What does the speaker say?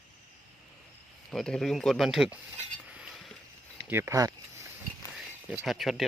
เราจะลืมกดบันทึก เก็บพลาด เก็บพลาดช็อตเด็ด